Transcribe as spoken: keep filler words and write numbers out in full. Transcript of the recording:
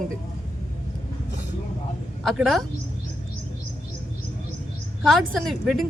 అక్కడ కార్డ్స్ అన్ని వెడ్డింగ్.